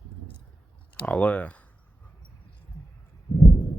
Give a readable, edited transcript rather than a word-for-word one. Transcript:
Але.